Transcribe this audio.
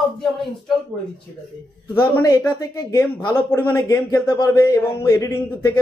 অবধি আমরা ইনস্টল করে দিচ্ছি এটাতে। তো তার মানে এটা থেকে গেম ভালো পরিমাণে গেম খেলতে পারবে এবং এডিটিং থেকে।